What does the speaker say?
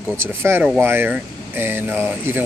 Go to the fatter wire, and even